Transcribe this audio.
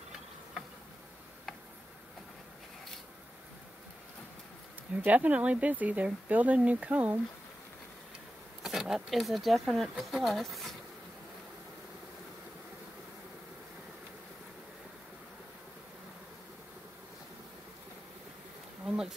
They're definitely busy. They're building new comb. So that is a definite plus. One looks